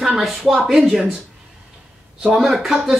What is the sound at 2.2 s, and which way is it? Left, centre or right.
Speech, centre.